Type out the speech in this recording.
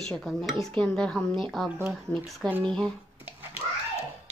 शक्ल में। इसके अंदर हमने अब मिक्स करनी है।